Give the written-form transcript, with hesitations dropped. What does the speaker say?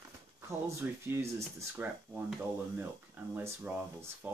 Coles refuses to scrap $1 milk unless rivals follow.